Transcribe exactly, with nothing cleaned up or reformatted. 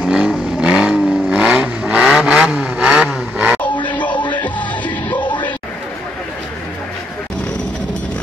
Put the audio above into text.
Rolling, rolling, keep rolling.